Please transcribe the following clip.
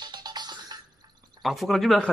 على فكرة جبنا.